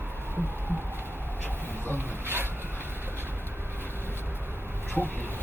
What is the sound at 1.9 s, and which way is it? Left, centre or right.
Speech, right.